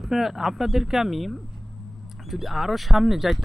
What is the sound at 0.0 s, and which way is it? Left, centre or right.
Speech, centre.